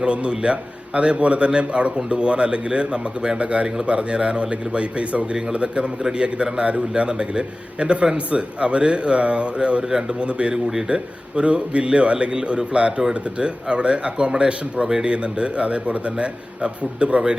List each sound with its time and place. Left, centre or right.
0.0 s a man's voice: right
6.0 s a man's voice: centre
6.2 s a man's voice: right
10.2 s a man's voice: right
10.5 s a man's voice: centre
10.8 s a man's voice: right